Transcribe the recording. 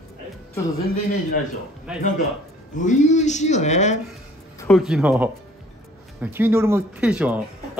ちょっと全然イメージないでしょ。なんか初々しいよね、時の。急に俺もテンション。